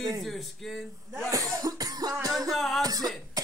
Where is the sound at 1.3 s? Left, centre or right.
Right.